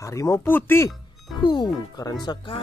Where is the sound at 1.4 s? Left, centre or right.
Left.